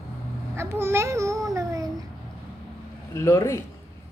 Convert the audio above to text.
අපු මේ මූණ වෙන්න. ලොරි.